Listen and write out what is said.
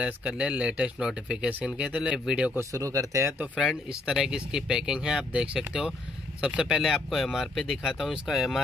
Press कर ले latest notification के। तो वीडियो को शुरू करते हैं। तो फ्रेंड, इस तरह की इसकी पैकिंग है, आप देख सकते हो। सबसे पहले आपको MRP दिखाता हूँ। इसका